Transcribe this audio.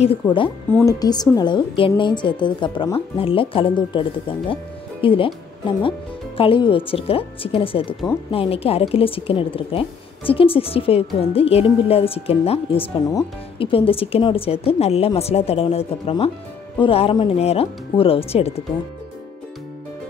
இது கூட 3 டீஸ்பூன் அளவு எண்ணெயும் சேர்த்ததுக்கப்புறமா நல்லா கலந்து விட்டு எடுத்துக்கோங்க. இதில் நம்ம கழுவி வச்சுருக்கிற சிக்கனை சேர்த்துக்குவோம். நான் இன்றைக்கி 1/2 கிலோ சிக்கன் எடுத்துருக்கிறேன். சிக்கன் 65க்கு வந்து எலும்பில்லாத சிக்கன் தான் யூஸ் பண்ணுவோம். இப்போ இந்த சிக்கனோடு சேர்த்து நல்லா மசாலா தடவுனதுக்கப்புறமா ஒரு அரை மணி நேரம் ஊற வச்சு எடுத்துக்குவோம்.